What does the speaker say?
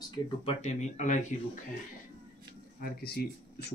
इसके दुपट्टे में अलग ही लुक है, हर किसी।